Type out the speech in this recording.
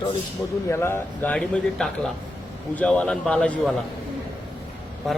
इलेक्ट्रॉनिक्समधून याला गाडीमध्ये टाकला पूजावाला आणि बालाजीवाला.